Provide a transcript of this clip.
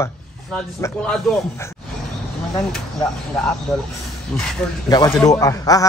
Najis mukul ajo. Cuman kan nggak abdol. Nggak baca doa.